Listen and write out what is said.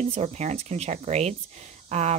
Or parents can check grades.